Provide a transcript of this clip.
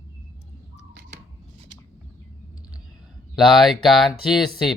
รายการที่